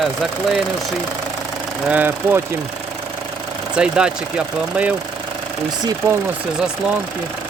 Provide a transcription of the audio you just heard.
Заклинивший. Потім цей датчик я промив. Усі повністю заслонки.